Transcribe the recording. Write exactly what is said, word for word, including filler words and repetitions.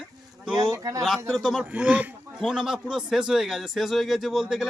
তো রাত্রে তোমার পুরো ফোন আমার পুরো শেষ হয়ে গেছে। শেষ হয়ে গেছে বলতে গেলে।